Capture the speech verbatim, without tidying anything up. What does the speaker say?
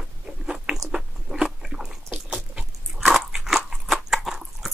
(no speech)